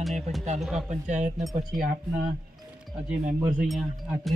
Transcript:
અને પછી તાલુકા પંચાયત ને પછી આપના જે મેમ્બર્સ અહીંયા.